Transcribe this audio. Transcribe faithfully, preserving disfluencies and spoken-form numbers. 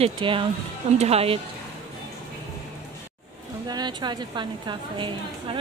Sit down. I'm tired. I'm gonna try to find a cafe. I don't.